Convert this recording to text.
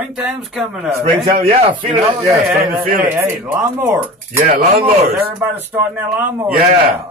Springtime's coming up. Springtime, yeah, I feel it. Yeah, starting to feel it. Hey, lawnmowers. Yeah, lawnmowers. Everybody's starting their lawnmowers now.